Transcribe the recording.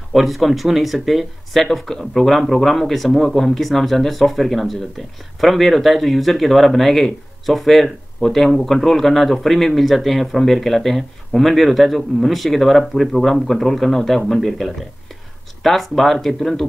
और जिसको हम छू नहीं सकते, set of programme, प्रोग्रामों के समूह को हम किस नाम से जानते हैं? सॉफ्टवेयर के नाम से जानते हैं। फर्मवेयर होता है जो यूजर के द्वारा बनाए गए सॉफ्टवेयर होते हैं, उनको कंट्रोल करना, जो फ्री में भी मिल जाते हैं, फर्मवेयर कहलाते हैं। ह्यूमनवेयर होता है जो मनुष्य के द्वारा पूरे प्रोग्राम को कंट्रोल करना होता है, ह्यूमनवेयर कहलाता है। टास्क बार के तुरंत।